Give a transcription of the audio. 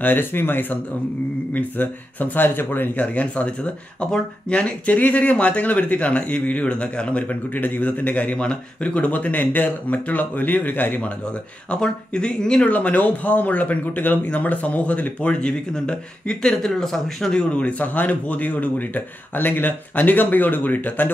രശ്മിയുമായി means സംസാരിച്ചപ്പോൾ എനിക്കറിയാൻ സാധിച്ചത്. അപ്പോൾ ഞാൻ ചെറിയ ചെറിയ മാറ്റങ്ങൾ വരുത്തിയിട്ടാണ് ഈ വീഡിയോ ഇടുന്നത്. കാരണം ഒരു പെൺകുട്ടിയുടെ ജീവിതത്തിന്റെ കാര്യമാണ്, ഒരു കുടുംബത്തിന്റെ എന്റെ മറ്റുള്ള വലിയൊരു കാര്യമാണല്ലോ അത്. അപ്പോൾ ഇത് ഇങ്ങനെയുള്ള മനോഭാവമുള്ള പെൺകുട്ടികളും നമ്മുടെ സമൂഹത്തിൽ ഇപ്പോഴും ജീവിക്കുന്നുണ്ട്. ഇത്തരത്തിലുള്ള സഹിഷ്ണുതയോടുകൂടി, സഹാനുഭൂതിയോട് കൂടിയിട്ട്, അല്ലെങ്കിൽ അനുകമ്പയോട് കൂടിയിട്ട് തന്റെ